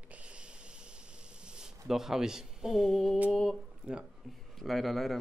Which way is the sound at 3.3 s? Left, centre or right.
Centre.